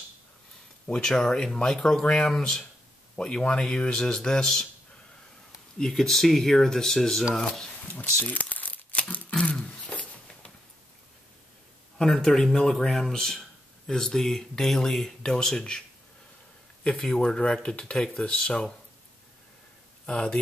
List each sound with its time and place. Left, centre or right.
0.8 s speech: centre
5.8 s speech: centre
7.9 s speech: left
9.4 s beatboxing: left
12.0 s speech: centre
16.8 s speech: centre
20.1 s speech: left